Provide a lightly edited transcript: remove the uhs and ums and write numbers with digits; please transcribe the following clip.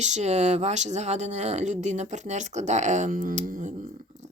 Ваша загадана людина, партнер складає.